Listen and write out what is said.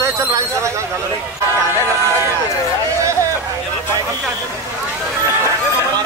चल.